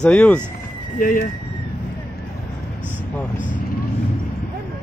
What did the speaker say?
Is that yours? Yeah. Nice.